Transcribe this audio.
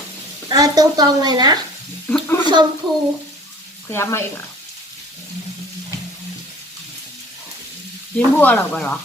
เอาตรงๆเลยนะ ชมพู ขยับมาอีกอ่ะ สีชมพูอร่อยกว่าเหรอ?